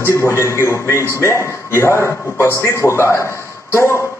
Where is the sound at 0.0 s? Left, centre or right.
Left.